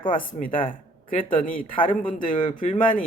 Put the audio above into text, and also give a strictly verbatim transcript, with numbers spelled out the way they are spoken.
것 같습니다. 그랬더니 다른 분들 불만이.